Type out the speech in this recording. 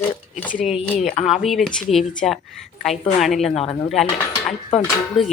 ഇച്ചിരി ഈ ആവി വെച്ച് വേവിച്ച കയ്പ്പ് കാണില്ലെന്ന് പറയുന്നത്. ഒരു അല്പം ചൂട്.